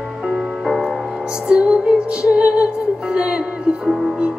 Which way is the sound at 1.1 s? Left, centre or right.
Centre.